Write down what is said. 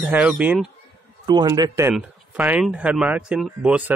Have been 210. Find her marks in both.